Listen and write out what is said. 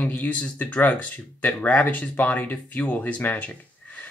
He uses the drugs that ravage his body to fuel his magic.